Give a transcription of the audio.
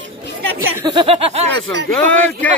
You got some good cake.